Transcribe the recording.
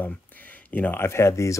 You know, I've had these